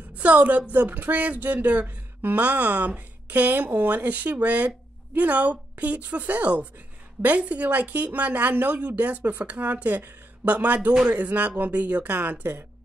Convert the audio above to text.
So the transgender mom came on and she read, you know, Peach for filth. Basically, like, keep my, I know you desperate for content, but my daughter is not going to be your content.